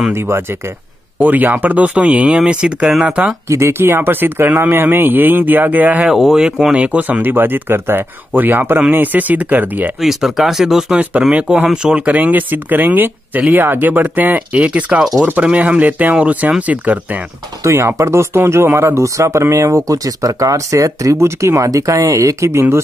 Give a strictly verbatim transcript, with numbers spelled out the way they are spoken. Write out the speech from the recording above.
समद्विभाजक है। और यहाँ पर दोस्तों यही हमें सिद्ध करना था कि देखिए यहाँ पर सिद्ध करना में हमें यही दिया गया है ओ ए कोण ए को समद्विभाजित करता है और यहाँ पर हमने इसे सिद्ध कर दिया है। तो इस प्रकार से दोस्तों इस प्रमेय को हम सोल्व करेंगे, सिद्ध करेंगे। चलिए आगे बढ़ते हैं, एक इसका और प्रमेय हम लेते हैं और उसे हम सिद्ध करते हैं। तो यहाँ पर दोस्तों जो हमारा दूसरा प्रमेय है वो कुछ इस प्रकार से है। त्रिभुज की माध्यिकाएं एक ही बिंदु।